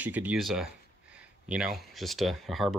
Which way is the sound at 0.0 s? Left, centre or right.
Centre.